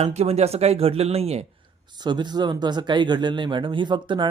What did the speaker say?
आणखी म्हणजे असं काही घडलेलं नाहीये. सौमित्र सुद्धा म्हणतो असं काही घडलेलं नाही मॅडम, ही फक्त.